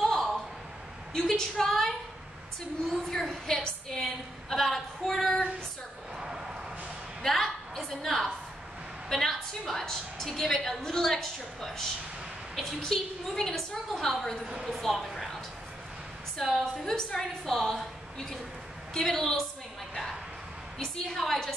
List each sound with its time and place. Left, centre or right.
0.0 s a sound: centre
1.1 s a woman's voice: centre
2.9 s a woman's voice: centre
4.0 s female singing: centre
6.1 s a sound: centre
7.2 s a sound: centre
9.1 s a woman's voice: centre
14.5 s speech: centre
14.8 s a woman's voice: centre
15.0 s a sound: centre
16.3 s a woman's voice: centre
18.9 s a woman's voice: centre
21.2 s a woman's voice: centre